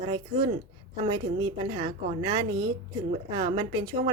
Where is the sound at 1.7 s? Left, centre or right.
Centre.